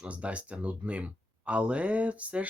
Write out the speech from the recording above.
Здасться нудним. Але все ж.